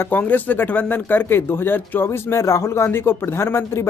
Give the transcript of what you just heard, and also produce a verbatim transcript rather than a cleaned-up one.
कांग्रेस से गठबंधन करके दो हज़ार चौबीस में राहुल गांधी को प्रधानमंत्री।